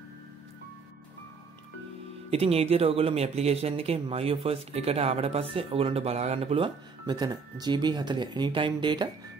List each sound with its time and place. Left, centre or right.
2.3 s speech: right